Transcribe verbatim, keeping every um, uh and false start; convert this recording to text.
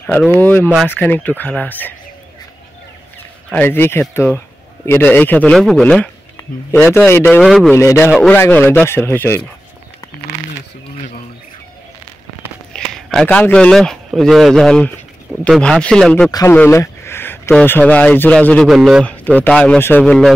আর ওই মাঝখানে একটু খাড়া আছে। আর যে ক্ষেত তো এটা, এই ক্ষেত হলো পুকুর না, এটা তো এটাই হইবই না, এটা ওর আগে মনে হয় দশের হয়েছে হইব। আর কালকে হইলো ওই যে যখন তো ভাবছিলাম তো খামই না, তো সবাই জোরাজুরি করলো, তো তাই মশাই বললো।